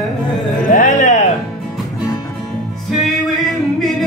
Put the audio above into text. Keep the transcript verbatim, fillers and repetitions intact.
Lälem. Söýgim meni.